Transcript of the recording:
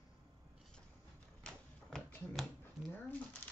Artemi Panarin.